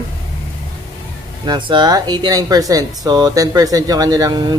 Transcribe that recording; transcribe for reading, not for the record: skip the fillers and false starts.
Nasa 89%. So, 10% yung kanilang